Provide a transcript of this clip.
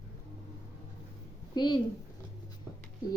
Queen.